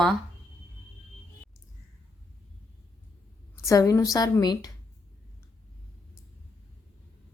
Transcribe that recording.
चवीनुसार मीठ.